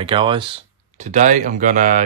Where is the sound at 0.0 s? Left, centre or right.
Centre.